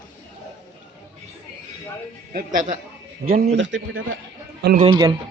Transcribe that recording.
Ay, tata. Diyan yun. Padakti pa kita, tata. Ano gawin dyan?